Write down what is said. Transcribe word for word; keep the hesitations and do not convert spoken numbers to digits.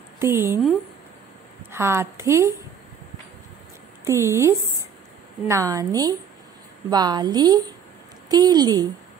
तीन हाथी, तीस नानी वाली तीली।